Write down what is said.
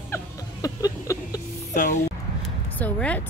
So we're at